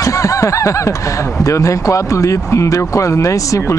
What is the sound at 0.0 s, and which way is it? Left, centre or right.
Speech, left.